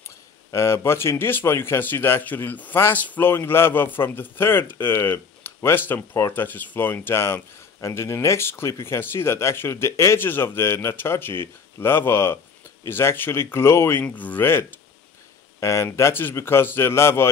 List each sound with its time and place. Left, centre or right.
0.5 s speech: left
14.0 s speech: left